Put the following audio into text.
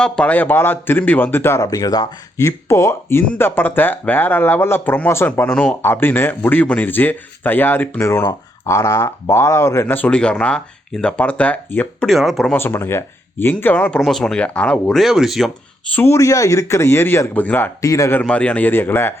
பழைய பாலா திரும்பி வந்துட்டார் அப்படிங்கிறதான். இப்போது இந்த படத்தை வேற லெவலில் ப்ரொமோஷன் பண்ணணும் அப்படின்னு முடிவு பண்ணிருச்சு தயாரிப்பு நிறுவனம். ஆனால் பாலா அவர்கள் என்ன சொல்லிக்காருன்னா, இந்த படத்தை எப்படி வேணாலும் ப்ரொமோஷன் பண்ணுங்கள், எங்கே வேணாலும் ப்ரொமோஷன் பண்ணுங்கள், ஆனால் ஒரே ஒரு விஷயம், சூர்யா இருக்கிற ஏரியா இருக்குது பார்த்தீங்களா, டி நகர் மாதிரியான ஏரியாக்களை,